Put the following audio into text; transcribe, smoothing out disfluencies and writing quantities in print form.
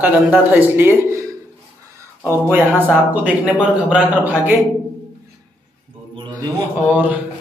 का गंदा था इसलिए, और वो यहाँ सांप को देखने पर घबरा कर भागे। और।